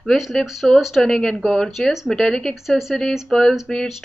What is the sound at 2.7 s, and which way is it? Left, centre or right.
Speech, centre.